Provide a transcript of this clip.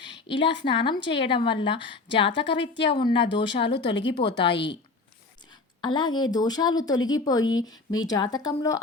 ఇలా స్నానం చేయడం వల్ల జాతకరీత్యా ఉన్న దోషాలు తొలగిపోతాయి. అలాగే దోషాలు తొలగిపోయి మీ జాతకంలో.